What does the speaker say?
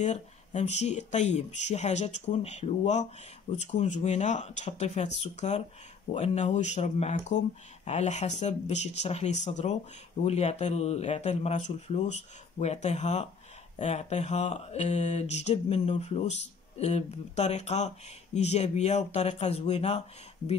اهم شيء طيب، شي حاجة تكون حلوة وتكون زوينة تحطي فيها السكر وانه يشرب معكم على حسب باش يتشرح ليه صدره، يولي يعطي لمراتو الفلوس ويعطيها تجذب منه الفلوس بطريقة إيجابية وبطريقة زوينة.